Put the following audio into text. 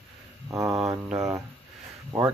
On March.